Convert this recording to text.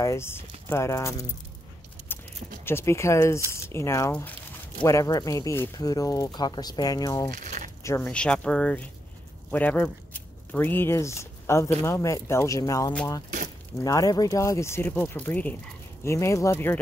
But just because, you know, whatever it may be, poodle, cocker spaniel, German shepherd, whatever breed is of the moment, Belgian Malinois, not every dog is suitable for breeding. You may love your